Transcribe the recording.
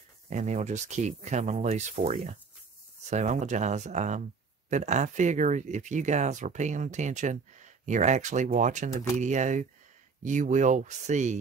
And they'll just keep coming loose for you. So I apologize. But I figure if you guys are paying attention, you're actually watching the video, you will see.